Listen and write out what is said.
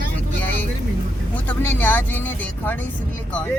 જગ્યાએ. હું તમને ત્યાં જઈને દેખાડીશ એટલે.